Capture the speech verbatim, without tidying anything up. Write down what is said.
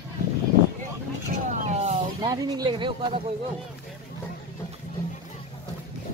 माथि निक्लेको थियो कता गएको?